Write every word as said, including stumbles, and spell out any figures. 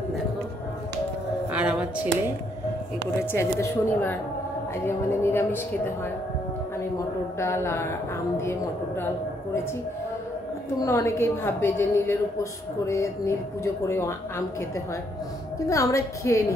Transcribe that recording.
দেখো, আর আমার ছেলে এ করেছে। আজকে তো শনিবার, আজকে আমাদের নিরামিষ খেতে হয়। আমি মটর ডাল আর আম দিয়ে মটর ডাল করেছি। তোমরা অনেকেই ভাববে যে নীলের উপোস করে, নীল পুজো করে আম খেতে হয়, কিন্তু আমরা খেয়ে নিই।